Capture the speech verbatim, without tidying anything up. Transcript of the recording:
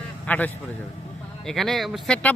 আঠাশ পড়ে যাবে। এখানে সেটটা।